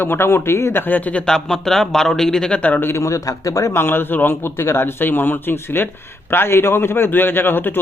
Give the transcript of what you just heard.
মোটামুটি দেখা যাচ্ছে যে তাপমাত্রা 12 ডিগ্রি থেকে 13 ডিগ্রির মধ্যে থাকতে পারে। বাংলাদেশের রংপুর থেকে রাজশাহী, ময়মনসিংহ, সিলেট প্রায় এইরকমই থাকবে। দু এক জায়গায় হয়তো।